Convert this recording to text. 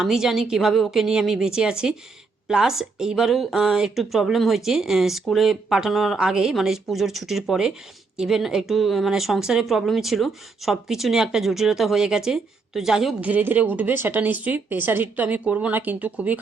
আমি জানি কীভাবে ওকে নিয়ে আমি বেঁচে আছি। প্লাস এইবারও একটু প্রবলেম হয়েছে স্কুলে পাঠানোর আগে, মানে পুজোর ছুটির পরে, ইভেন একটু মানে সংসারের প্রবলেমই ছিল, সব কিছু নিয়ে একটা জটিলতা হয়ে গেছে। তো যাই হোক, ধীরে ধীরে উঠবে সেটা নিশ্চয়ই। প্রেশার হিট তো আমি করবো না, কিন্তু খুবই।